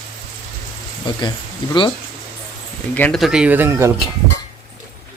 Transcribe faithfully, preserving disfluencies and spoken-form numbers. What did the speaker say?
Okay, ఇప్పుడు గంటతోటి ఈ విధంగా కలుపు.